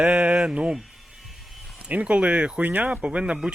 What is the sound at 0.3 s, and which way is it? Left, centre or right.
Speech, centre.